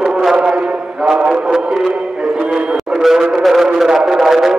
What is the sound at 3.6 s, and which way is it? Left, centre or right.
Speech, centre.